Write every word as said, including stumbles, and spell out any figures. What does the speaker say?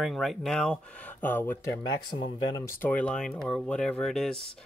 Right now uh, with their Maximum Venom storyline or whatever it is.